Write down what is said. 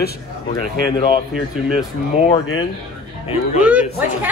We're going to hand it off here to Miss Morgan, and we're going to get some.